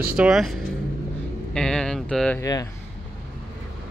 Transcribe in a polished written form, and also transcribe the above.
Store, and yeah.